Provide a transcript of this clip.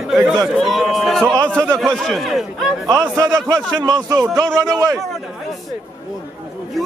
Exactly. So answer the question. Answer the question, Mansoor. Don't run away.